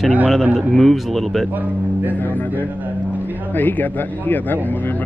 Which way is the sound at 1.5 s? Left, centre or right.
Right.